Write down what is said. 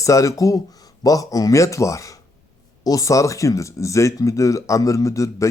Sariku bak umumiyet var. O sarık kimdir? Zeyd midir? Amr midir?